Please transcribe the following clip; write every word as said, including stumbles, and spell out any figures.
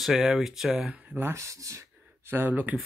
See how it uh, lasts. So looking